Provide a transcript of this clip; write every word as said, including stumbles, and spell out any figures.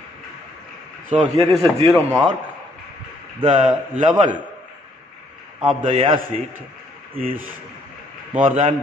So here is a zero mark. The level of the acid is more than.